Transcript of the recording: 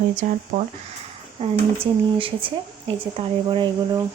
হয়ে যাওয়ার পর নিচে নিয়ে এসেছে এই যে তালের বড়া, এগুলো।